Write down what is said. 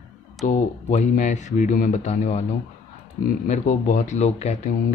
तो वही मैं इस वीडियो में बताने वाला हूँ। मेरे को बहुत लोग कहते होंगे।